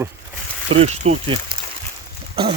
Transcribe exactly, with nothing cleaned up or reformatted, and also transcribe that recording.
Три штуки.